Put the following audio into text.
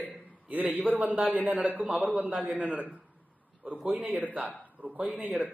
இதுல இவர் வந்தால் என்ன நடக்கும், அவர் வந்தால் என்ன நடக்கும்? ஒரு கொயினை எடுத்தார், ஒரு கொயினை எடுத்தார்.